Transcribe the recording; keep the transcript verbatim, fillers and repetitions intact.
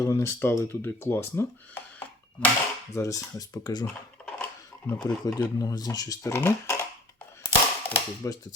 Вони стали туди класно. Зараз ось покажу на прикладі одного з іншої сторони. Так, ось бачите,